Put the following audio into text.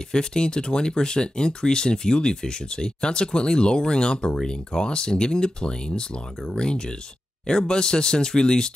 A 15 to 20% increase in fuel efficiency, consequently lowering operating costs and giving the planes longer ranges. Airbus has since released